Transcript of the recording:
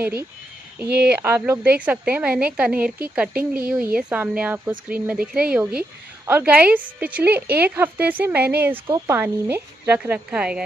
मेरी, ये आप लोग देख सकते हैं, मैंने कन्हेर की कटिंग ली हुई है, सामने आपको स्क्रीन में दिख रही होगी। और गाइस पिछले एक हफ्ते से मैंने इसको पानी में रख रखा है।